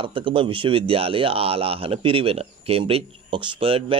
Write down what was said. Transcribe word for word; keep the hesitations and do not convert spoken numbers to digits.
සාර්ථකම විශ්වවිද්‍යාලය ආලාහන Pirivena. Cambridge, Oxford.